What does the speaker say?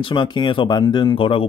벤치마킹해서 만든 거라고.